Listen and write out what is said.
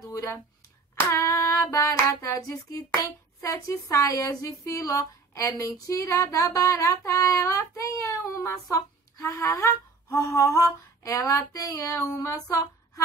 Dura. A barata diz que tem sete saias de filó. É mentira da barata, ela tem é uma só. Ha, ha, ha, ho, ho, ho, ela tem é uma só.